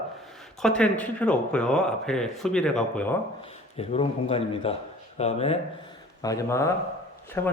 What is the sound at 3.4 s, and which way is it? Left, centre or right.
A man's voice, centre.